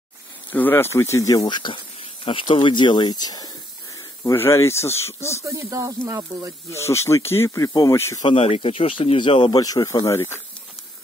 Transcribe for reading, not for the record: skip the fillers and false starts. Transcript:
Здравствуйте, девушка. А что вы делаете? Вы жарите То, что не должна была делать. Шашлыки при помощи фонарика. Чего ж ты не взяла большой фонарик?